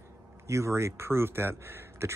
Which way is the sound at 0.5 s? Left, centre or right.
Right.